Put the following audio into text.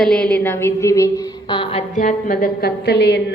ಕತ್ತಲೆಯಲ್ಲಿ ನಾವಿದ್ದೀವಿ. ಆ ಅಧ್ಯಾತ್ಮದ ಕತ್ತಲೆಯನ್ನು.